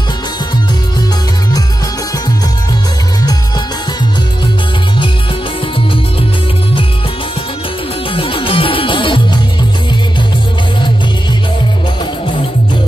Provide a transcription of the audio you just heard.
(no speech)